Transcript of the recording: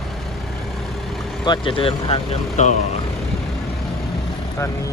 ก็จะเดินทางกันต่อ ตอนนี้